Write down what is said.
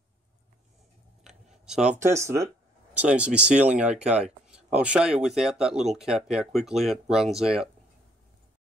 So I've tested it. It seems to be sealing okay. I'll show you without that little cap how quickly it runs out.